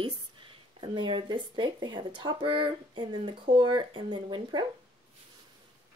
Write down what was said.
And they are this thick. They have a topper, and then the core, and then WindPro.